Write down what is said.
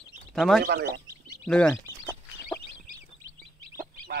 ថាម៉េចលឺហើយ។